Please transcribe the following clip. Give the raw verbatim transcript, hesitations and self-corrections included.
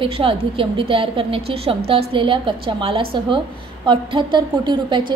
पेक्षा अधिक एमडी तयार करण्याची क्षमता असलेल्या कच्च्या मालासह अठ्ठ्याहत्तर कोटी रुपयाचे.